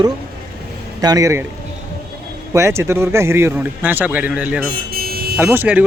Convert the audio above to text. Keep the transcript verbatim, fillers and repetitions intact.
ದಾವಣಗೆರೆ ಗಾಡಿ, ವಯ ಚಿತ್ರದುರ್ಗ, ಹಿರಿಯೂರು ನೋಡಿ. Non stop ಗಾಡಿ ನೋಡಿ ಅಲ್ಲಿ ಇರೋದು. ಆಲ್ಮೋಸ್ಟ್ ಗಾಡಿಗಳು.